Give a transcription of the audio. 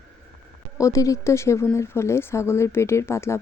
অতিরিক্ত সেবনের ফলে ছাগলের পেটের পাতলা।